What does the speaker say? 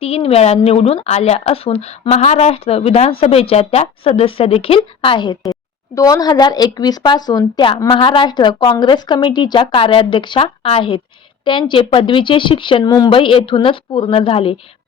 तीन वेळा निवडून आल्या असून महाराष्ट्र विधानसभेच्या त्या सदस्य देखील आहेत. 2021पासून त्या महाराष्ट्र काँग्रेस कमिटीच्या कार्याध्यक्षा आहेत. त्यांचे पदवीचे शिक्षण मुंबई येथूनच पूर्ण झाले.